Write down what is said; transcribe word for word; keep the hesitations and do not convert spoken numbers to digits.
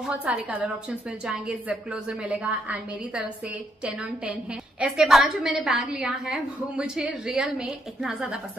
बहुत सारे colour options मिल जाएंगे, जिप क्लोजर मिलेगा एंड मेरी तरफ से ten on ten है। इसके बाद जो मैंने बैग लिया है वो मुझे रियल में इतना ज्यादा पसंद।